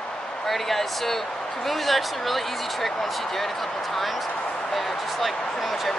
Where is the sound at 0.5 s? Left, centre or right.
Centre.